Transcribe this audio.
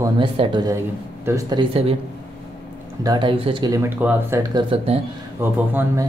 Phone में set हो जाएगी। तो इस तरीके से भी डाटा यूसेज की लिमिट को आप सेट कर सकते हैं ओप्पो फ़ोन में।